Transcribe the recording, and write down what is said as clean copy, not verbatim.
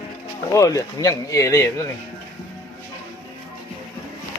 โอ้ เลือดยังเอเล่เลยนี่